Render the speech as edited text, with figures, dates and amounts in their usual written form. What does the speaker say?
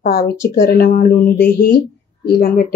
පාවිච්චි කරනවා ලුණු දෙහි. ඊළඟට.